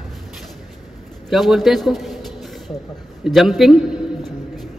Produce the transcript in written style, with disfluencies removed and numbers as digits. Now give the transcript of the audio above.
क्या बोलते हैं इसको? जंपिंग।